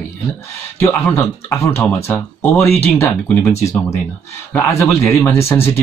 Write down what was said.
होइन। त्यो आफ्नो ठाउँमा छ। ओभर इटिङ त हामी कुनै पनि चिजमा हुँदैन। र आजभोलि धेरै मान्छे सेन्सिटिभ।